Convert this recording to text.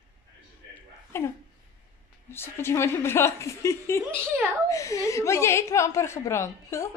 I know. So moet jy my nie brand nie. Nee, Maar jy het my amper gebrand.